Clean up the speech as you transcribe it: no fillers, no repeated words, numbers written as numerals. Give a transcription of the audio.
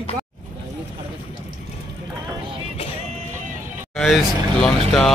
Guys লঞ্চটা।